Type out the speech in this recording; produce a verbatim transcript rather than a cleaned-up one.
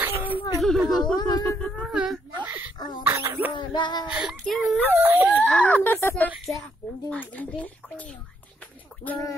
Saja.